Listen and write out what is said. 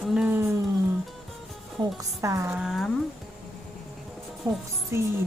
1 6 3 6 4